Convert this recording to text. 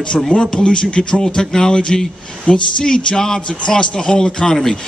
For more pollution control technology. We'll see jobs across the whole economy.